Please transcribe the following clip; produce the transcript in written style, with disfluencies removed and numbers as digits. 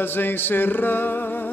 Encerrar.